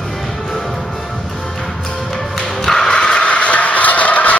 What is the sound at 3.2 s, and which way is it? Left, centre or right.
Vehicle, left.